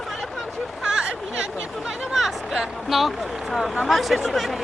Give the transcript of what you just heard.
Ale pan się pcha ewidentnie tutaj na maskę. No. Pan się tutaj.